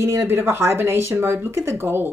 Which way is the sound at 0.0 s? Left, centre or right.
Right.